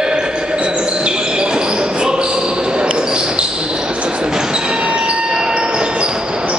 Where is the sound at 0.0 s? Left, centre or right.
Right.